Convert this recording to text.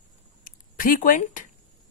Frequent.